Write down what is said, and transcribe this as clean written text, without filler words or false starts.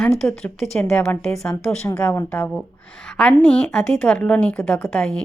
దానితో తృప్తి చెందావంటే సంతోషంగా ఉంటావు. అన్నీ అతి త్వరలో నీకు దక్కుతాయి.